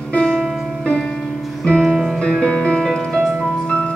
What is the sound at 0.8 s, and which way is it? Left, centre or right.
Music, centre.